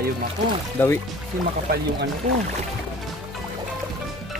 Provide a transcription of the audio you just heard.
Ayun ako. Dawi. Kasi makapal yung ano ko.